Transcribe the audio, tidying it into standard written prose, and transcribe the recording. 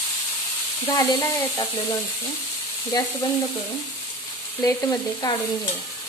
झालेलं आहे आता आपलं लोणचं. गॅस बंद करून प्लेटमध्ये काढून घेऊ.